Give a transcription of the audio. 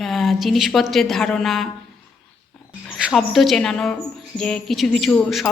জিনিসপত্রের ধারণা, শব্দ চেনানো, যে কিছু কিছু।